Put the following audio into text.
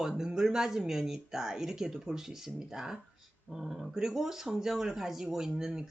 능글맞은 면이 있다. 이렇게도 볼 수 있습니다. 그리고 성정을 가지고 있는.